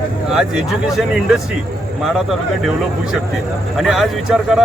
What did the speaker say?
आज education industry Madha तालुक्यात develop होऊ शकते. आणि आज विचार करा.